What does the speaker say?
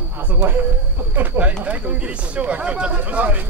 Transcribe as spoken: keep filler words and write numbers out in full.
あそこへ。大大根切り師匠が今日ちょっと調子悪い。